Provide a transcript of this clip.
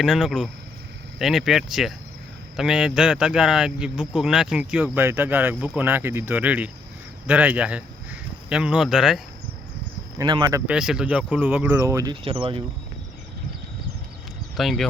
નાનકડું એની પેટ છે. તમે તગારા ભૂકો નાખીને કયો કે ભાઈ તગારા ભૂકો નાખી દીધો, રેડી ધરાઈ જાહે, એમ ન ધરાય. એના માટે સ્પેશિયલ તો જો ખુલ્લું વગડું હોવું જોઈએ ચરવા જેવું, ત્યાં.